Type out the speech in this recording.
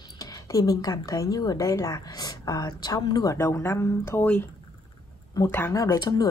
Thì mình cảm thấy như ở đây là trong nửa đầu năm thôi, một tháng nào đấy trong nửa.